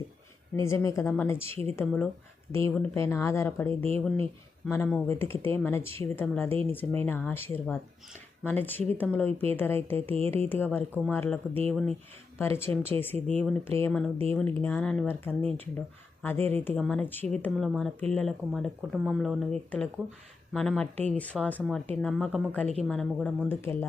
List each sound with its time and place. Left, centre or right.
0.5 s speech: centre
1.5 s speech: right
1.7 s speech: centre
13.1 s speech: right
13.4 s speech: centre